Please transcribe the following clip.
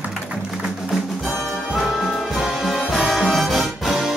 (no speech)